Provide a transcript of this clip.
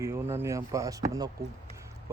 Giuna niya ang paas manok ug.